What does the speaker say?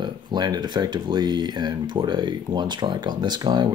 Landed effectively and put a one strike on this guy.